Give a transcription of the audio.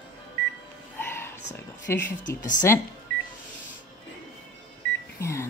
So we've got 50%. And